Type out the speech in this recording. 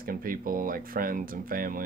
People like friends and family.